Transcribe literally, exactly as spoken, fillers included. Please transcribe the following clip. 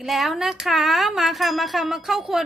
แล้วนะคะ มาค่ะมาค่ะมาเข้าครัว